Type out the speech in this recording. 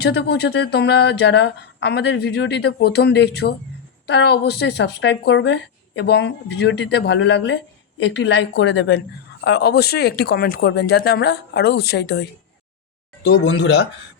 পৌঁছাতে পৌঁছাতে তোমরা যারা আমাদের ভিডিওটিতে প্রথম দেখছো, তারা অবশ্যই সাবস্ক্রাইব করবে এবং ভিডিওটিতে ভালো লাগলে একটি লাইক করে দেবেন আর অবশ্যই একটি কমেন্ট করবেন, যাতে আমরা আরও উৎসাহিত হই। তো বন্ধুরা,